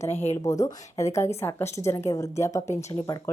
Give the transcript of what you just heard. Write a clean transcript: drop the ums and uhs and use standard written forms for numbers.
ಹೇಳ್ಬೋದು. ಅದಕ್ಕಾಗಿ ಸಾಕಷ್ಟು ಜನಕ್ಕೆ ವೃದ್ಧಾಪ್ಯ ಪಿಂಚಣಿ ಪಡ್ಕೊಳ್ಳೋ.